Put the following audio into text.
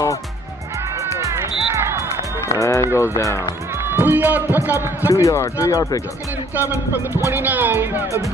And goes down. 3-yard pickup. 2-yard, 3-yard pickup. 2nd and 7 from the 29 of the